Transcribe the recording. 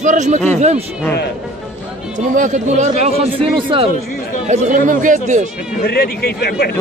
كيتفرج ما كيفهمش. تما ما كتقول 54 وصافي، حيت الغنم ما مقاداش. الهرادي كيدفع بوحدو.